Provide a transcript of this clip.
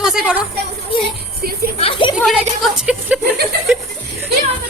বসে করো। কি করছিস?